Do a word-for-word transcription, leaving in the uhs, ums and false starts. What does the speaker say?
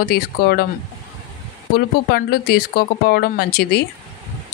తీసుకోవడం, పులుపు పండ్లు తీసుకోకపోవడం మంచిది.